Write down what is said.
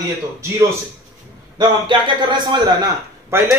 दिए तो जीरो से। देखो हम क्या क्या कर रहे हैं समझ रहा है ना। पहले।